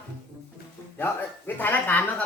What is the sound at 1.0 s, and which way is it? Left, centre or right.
Speech, left.